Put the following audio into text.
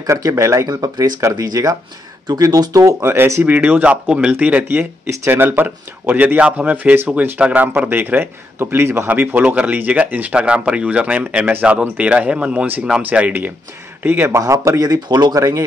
करके bell icon पर press कर दीजिएगा, क्योंकि दोस्तों ऐसी वीडियोज आपको मिलती रहती है इस चैनल पर। और यदि आप हमें फेसबुक इंस्टाग्राम पर देख रहे हैं तो प्लीज़ वहाँ भी फॉलो कर लीजिएगा। इंस्टाग्राम पर user name MS Jadon 13 है, मनमोहन सिंह नाम से आईडी है, ठीक है। वहाँ पर यदि फॉलो करेंगे,